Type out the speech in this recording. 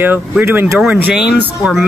We're doing Derwin James or